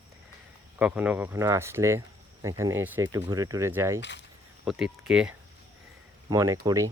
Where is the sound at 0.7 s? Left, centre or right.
Centre.